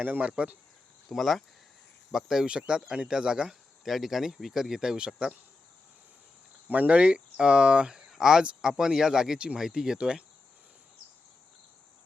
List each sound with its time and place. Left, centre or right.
0.0 s speech: right
1.1 s speech: centre
6.7 s speech: right